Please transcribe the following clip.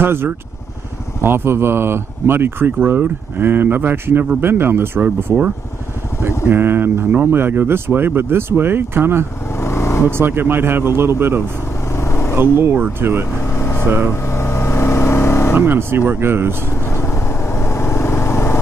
Cuzzort off of Muddy Creek Road, and I've actually never been down this road before. And normally I go this way, but this way kind of looks like it might have a little bit of allure to it. So I'm gonna see where it goes.